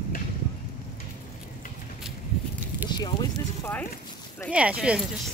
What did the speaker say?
Is she always this quiet? Like, Yeah, she doesn't. Just.